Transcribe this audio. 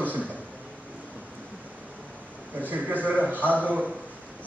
तर शिर्के सर हा जो.